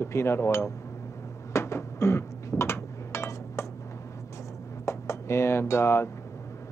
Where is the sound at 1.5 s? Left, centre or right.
Left.